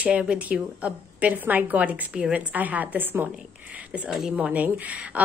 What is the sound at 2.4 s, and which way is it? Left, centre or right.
Speech, right.